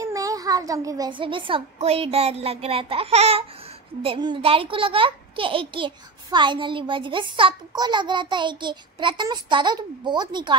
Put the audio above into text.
मैं हार जाऊंगी। वैसे भी सबको ही डर लग रहा था। डैडी को लगा कि एक ही, फाइनली बच गए। सबको लग रहा था एक ही। प्रथमेश दादा तो बहुत निकाल।